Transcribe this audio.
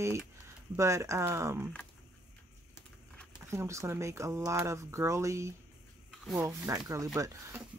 But I think I'm just going to make a lot of girly, well, not girly, but